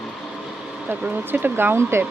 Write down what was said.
তারপর হচ্ছে এটা গাউন টাইপ।